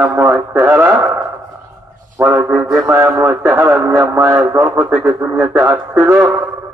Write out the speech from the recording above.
মায়াময় চেহারা বলে যে মায়াময় চেহারা নিয়ে মায়ের গর্ভ থেকে দুনিয়াতে আসছিল।